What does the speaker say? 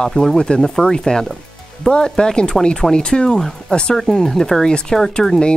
Popular within the furry fandom. But back in 2022, a certain nefarious character named